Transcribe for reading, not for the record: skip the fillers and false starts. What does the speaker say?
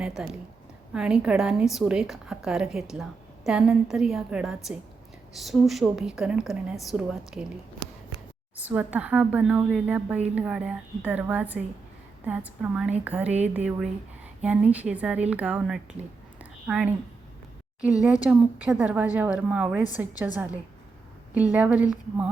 आली आणि गडाने सुरेख आकार घेतला. त्यानंतर या गडाचे सुशोभीकरण करण्यास सुरुवात केली. स्वतः बनवलेल्या बैलगाड्या, दरवाजे, त्याचप्रमाणे घरे, देवळे यांनी शेजारील गाव नटले आणि किल्ल्याच्या मुख्य दरवाजावर मावळे सज्ज झाले. किल्ल्यावरील.